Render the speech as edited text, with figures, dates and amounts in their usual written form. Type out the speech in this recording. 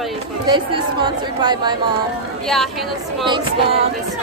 This is sponsored by my mom. Yeah, Hannah's mom. Thanks, Mom.